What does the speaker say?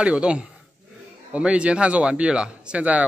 柳洞，我们已经探索完毕了，现在。